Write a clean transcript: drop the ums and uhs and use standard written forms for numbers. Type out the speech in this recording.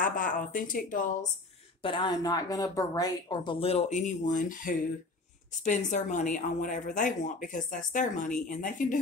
I buy authentic dolls, but I am not going to berate or belittle anyone who spends their money on whatever they want, because that's their money and they can do